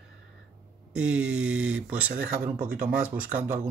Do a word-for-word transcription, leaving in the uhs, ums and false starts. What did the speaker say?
Y pues se deja ver un poquito más buscando algún